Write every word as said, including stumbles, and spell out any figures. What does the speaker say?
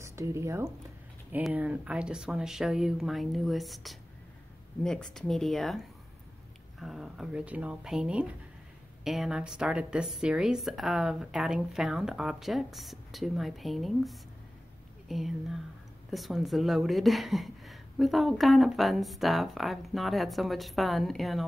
Studio, and I just want to show you my newest mixed media uh, original painting. And I've started this series of adding found objects to my paintings, and uh, this one's loaded with all kind of fun stuff. I've not had so much fun in a